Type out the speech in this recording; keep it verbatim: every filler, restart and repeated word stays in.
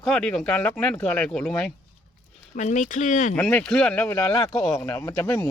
ข้อดีของการล็อกแน่นคืออะไรโกรู้ไหม มันไม่เคลื่อน มันไม่เคลื่อนแล้วเวลาลากก็ออกเนี่ยมันจะไม่หมุน